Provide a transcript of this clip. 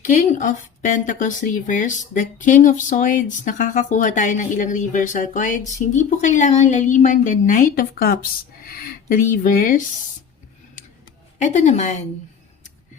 King of Pentacles reverse, the King of Swords. Nakakakuha tayo ng ilang reversal cards. Hindi po kailangan laliman. The Knight of Cups reverse. Ito naman.